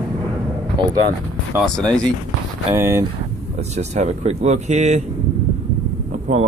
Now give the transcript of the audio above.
All done, nice and easy. And let's just have a quick look here. Apollo.